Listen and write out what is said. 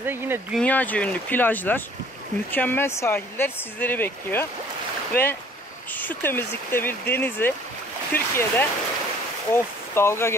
Yine dünyaca ünlü plajlar, mükemmel sahiller sizleri bekliyor. Ve şu temizlikte bir denizi Türkiye'de, of dalga.